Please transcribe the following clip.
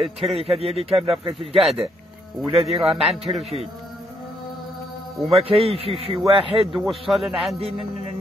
التريكه ديالي كاملة بقيت القعدة، ولادي راه مع مترشين، وما كاينش شي واحد وصل عندي.